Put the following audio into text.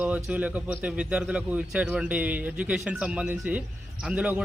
కావచ్చు, లేకపోతే విద్యార్థులకు ఇచ్చేటువంటి ఎడ్యుకేషన్ సంబంధించి అందులో కూడా.